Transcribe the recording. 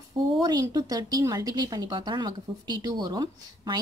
4 into 13 multiply பண்ணி பார்த்தோம்னா நமக்கு 52 வரும்.